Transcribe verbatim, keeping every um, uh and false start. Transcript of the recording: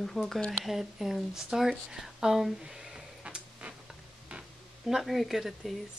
We'll go ahead and start. Um, I'm not very good at these.